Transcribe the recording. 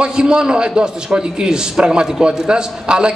Όχι μόνο εντός της σχολικής πραγματικότητας, αλλά